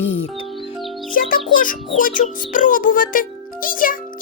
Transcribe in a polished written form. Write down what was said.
Я також хочу спробувати. І я.